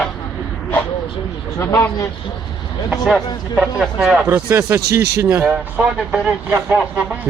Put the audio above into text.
Шановні учасники протестної акції, Процес очищення. Солі беріть як можна менше.